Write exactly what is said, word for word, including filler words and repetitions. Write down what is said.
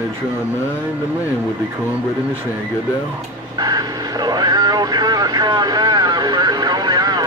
Tron nine, the man with the cornbread in his hand, get down. Well, I hear old Trinitron nine up there at Coney Island.